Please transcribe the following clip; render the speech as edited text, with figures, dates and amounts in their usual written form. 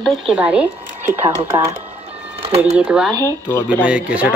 के बारे सीखा होगा। मेरी ये दुआ है। तो अभी मैं कैसेट।